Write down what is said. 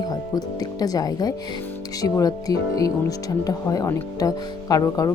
হয়। প্রত্যেকটা জায়গায় শিবরাত্রির এই অনুষ্ঠানটা হয়। অনেকটা কারোর কারো।